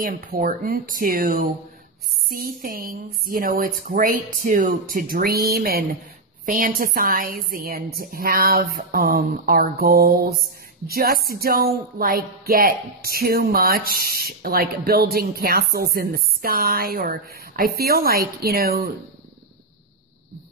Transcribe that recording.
Important to see things. You know, it's great to dream and fantasize and have our goals. Just don't like get too much like building castles in the sky, or I feel like, you know,